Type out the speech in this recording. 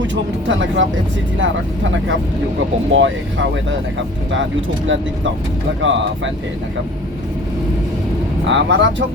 ผู้ชมทุกท่านนะครับ FC ที่น่ารักทุกท่านนะครับ อยู่กับผมบอยเอกคาเวเตอร์นะครับทางด้าน YouTube และ TikTok แล้วก็แฟนเพจนะครับ มารับชม